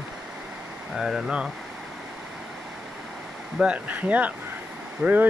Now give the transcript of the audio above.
I don't know. But yeah, river.